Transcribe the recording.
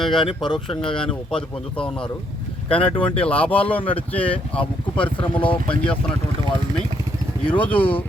కానీ పరోక్షంగా కానీ ఉపాధి పొందుతూ ఉన్నారు. కానీ అటువంటి లాభాల్లో నడిచే ఆ ఉక్కు పరిశ్రమలో పనిచేస్తున్నటువంటి వాళ్ళని ఈరోజు